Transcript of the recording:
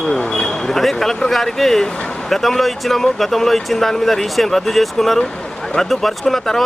అదే కలెక్టర్ గారికి గతంలో ఇచ్చినాము. గతంలో ఇచ్చిన దాని మీద రిజిస్ట్రేషన్ రద్దు చేసుకున్నారు. రద్దు పరుచుకున్న తర్వాత.